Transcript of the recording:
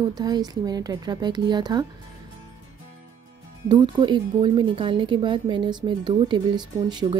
होता है, इसलिए मैंने टेट्रा पैक लिया था। दूध को एक बोल में निकालने के बाद मैंने उसमें 2 टेबलस्पून शुगर।